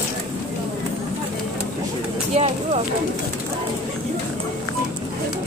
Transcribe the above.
Yeah, you're welcome.